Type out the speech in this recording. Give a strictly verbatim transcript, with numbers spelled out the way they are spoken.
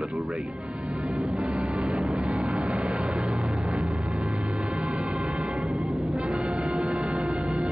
Little rain.